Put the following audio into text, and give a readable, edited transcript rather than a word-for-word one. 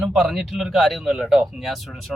പറഞ്ഞിട്ടുള്ളൊരു കാര്യമൊന്നുമല്ല കേട്ടോ. ഞാൻ സ്റ്റുഡൻസിനോട്.